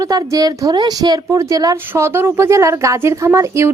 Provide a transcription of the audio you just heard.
তার জের ধরে শেরপুর জেলার সদর উপজেলার গাজীরখামার।